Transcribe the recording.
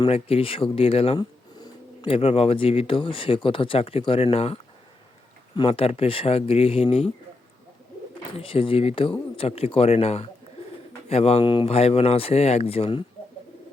আমরা কৃষক দিয়ে দিলাম। এরপর বাবা জীবিত, সে কোথাও চাকরি করে না। মাতার পেশা গৃহিণী, সে জীবিত, চাকরি করে না। এবং ভাই বোন আছে একজন।